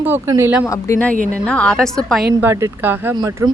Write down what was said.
புறம்போக்கு நிலம் அப்படின்னா என்னென்னா, அரசு பயன்பாட்டிற்காக மற்றும்.